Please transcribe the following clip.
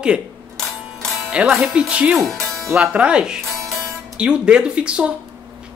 Quê? Ela repetiu lá atrás e o dedo fixou.